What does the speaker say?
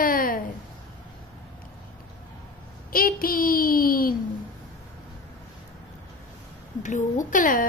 18. Blue color.